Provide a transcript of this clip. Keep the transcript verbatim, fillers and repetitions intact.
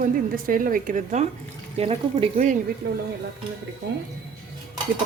வந்து இந்த ஸ்டைலில் வைக்கிறது தான் எனக்கும் பிடிக்கும், எங்கள் வீட்டில் உள்ளவங்க எல்லாருக்குமே பிடிக்கும். இப்போ.